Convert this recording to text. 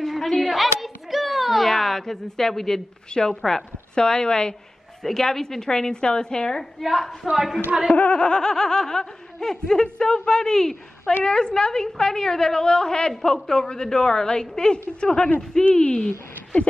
I need any school. Yeah, because instead we did show prep. So anyway, Gabby's been training Stella's hair. Yeah, so I can cut it. It's just so funny. Like, there's nothing funnier than a little head poked over the door. Like, they just want to see. Is